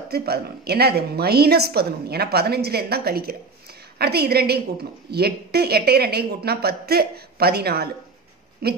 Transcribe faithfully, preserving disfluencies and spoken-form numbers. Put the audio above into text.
பத்து, பதினொன்று. என்ன அது? மைனஸ் பதினொன்று. ஏன்னா பதினஞ்சுலேருந்து தான் கழிக்கிறேன். அடுத்து இது ரெண்டையும் கூட்டணும். எட்டு, எட்டையும் ரெண்டையும் கூட்டினா பத்து, பதினாலு.